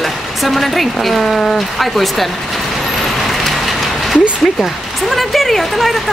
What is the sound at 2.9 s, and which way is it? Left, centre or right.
Vehicle, centre.